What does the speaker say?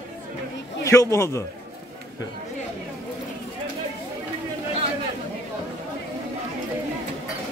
Kjo modo.